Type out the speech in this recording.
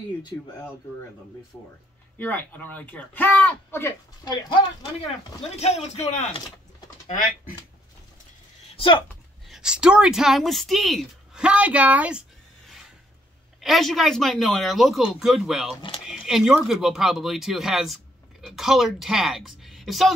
YouTube algorithm before. You're right. I don't really care. Ha! Okay. Okay. Hold on. Let me tell you what's going on. All right. So, story time with Steve. Hi, guys. As you guys might know, at our local Goodwill, and your Goodwill probably too, has colored tags. If something